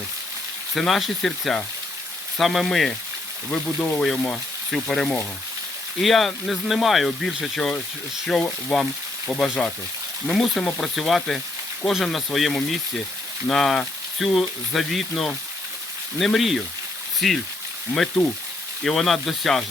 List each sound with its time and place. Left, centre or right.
0.8 s speech: centre
3.5 s speech: centre
18.2 s speech: left
18.8 s speech: centre